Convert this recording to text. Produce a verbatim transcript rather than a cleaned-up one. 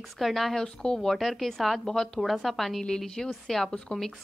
Mix करना है उसको वाटर के साथ, बहुत थोड़ा सा पानी ले लीजिए, उससे आप उसको मिक्स।